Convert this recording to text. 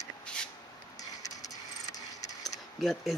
Get.